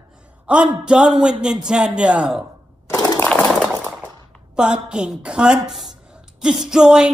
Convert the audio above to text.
I'm done with Nintendo. Fucking cunts. Destroying